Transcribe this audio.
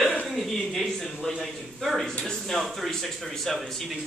The other thing that he engages in the late 1930s, and this is now 36, 37, is he